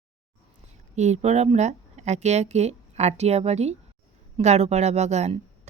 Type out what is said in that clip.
এরপর আমরা একে একে আটিয়াবাড়ি, গারোপাড়া বাগান,